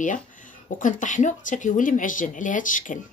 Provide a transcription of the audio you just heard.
وكنطحنو حتى كيولي معجن على هذا الشكل.